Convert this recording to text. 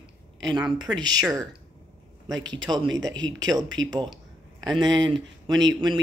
And I'm pretty sure, like, he told me that he'd killed people. And then when we